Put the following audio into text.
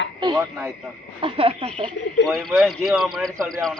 ஓட்டுனா ஆயிட்டான். போய் போய் ஜீவா முன்னாடி சொல்றேன் அவன.